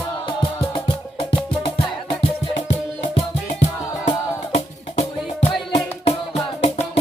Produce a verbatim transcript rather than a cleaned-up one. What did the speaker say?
তুই কইলেই তো আমি।